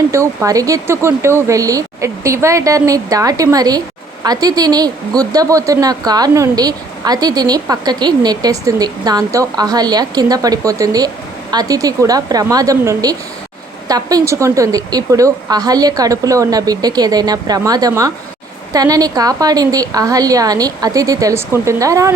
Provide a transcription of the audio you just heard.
అంటూ పరిగెత్తుకుంటూ వెళ్ళి డివైడర్ని దాటి మరీ అతిథిని గుద్దబోతున్న కార్ నుండి అతిథిని పక్కకి నెట్టేస్తుంది. దాంతో అహల్య కింద పడిపోతుంది. అతిథి కూడా ప్రమాదం నుండి తప్పించుకుంటుంది. ఇప్పుడు అహల్య కడుపులో ఉన్న బిడ్డకి ఏదైనా ప్రమాదమా? తనని కాపాడింది అహల్య అని అతిథి తెలుసుకుంటుందా?